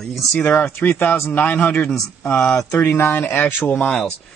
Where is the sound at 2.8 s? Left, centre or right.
Left.